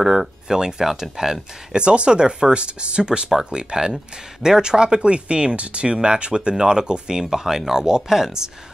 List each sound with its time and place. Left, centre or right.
0.0 s speech: centre
1.8 s speech: right
6.5 s speech: centre